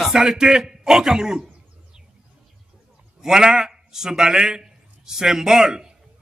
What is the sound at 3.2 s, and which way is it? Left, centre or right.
A man's voice, centre.